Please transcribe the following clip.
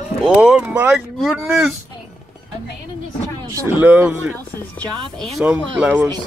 Oh my goodness. She loves it. Sunflowers.